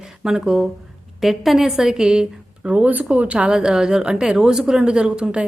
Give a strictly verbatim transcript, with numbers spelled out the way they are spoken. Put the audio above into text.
మనకు టెట్ అనేసరికి రోజుకు చాలా, అంటే రోజుకు రెండు జరుగుతుంటాయి.